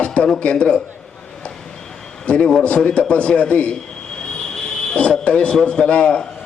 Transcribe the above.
આસ્થાનું કેન્દ્ર, જેની વર્ષોની તપસ્યા હતી, 27 વર્ષ પહેલાં.